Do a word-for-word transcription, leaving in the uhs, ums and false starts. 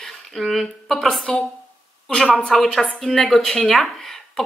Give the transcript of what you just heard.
Mm, po prostu używam cały czas innego cienia.